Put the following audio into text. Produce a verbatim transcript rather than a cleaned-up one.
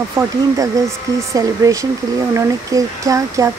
Fourteen अगस्त की celebration के लिए उन्होंने क्या क्या।